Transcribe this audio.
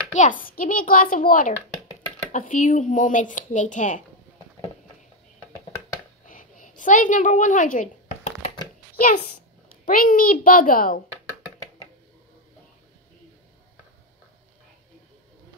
Yes, give me a glass of water. A few moments later. Slave number 100. Yes, bring me Buggo.